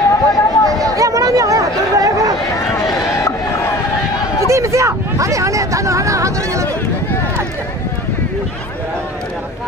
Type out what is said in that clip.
ᱮ, ᱢᱟᱲᱟᱝ ᱢᱮᱭᱟ, ᱤᱫᱤ ᱢᱮᱥᱮᱭᱟ᱾ ᱦᱟᱱᱮ, ᱦᱟᱱᱮ, ᱛᱟᱭᱱᱚᱢ, ᱦᱟᱱᱟ, ᱦᱟᱱᱟ ᱧᱮᱞ ᱢᱮ᱾